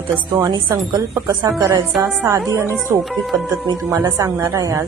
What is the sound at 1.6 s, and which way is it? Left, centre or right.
Music, right.